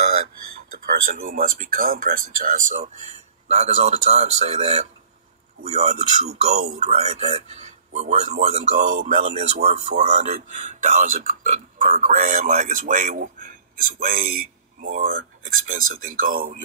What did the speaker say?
The person who must become Prester John. So Nagas all the time say that we are the true gold, right? That we're worth more than gold. Melanin's worth $400 per gram. Like it's way more expensive than gold.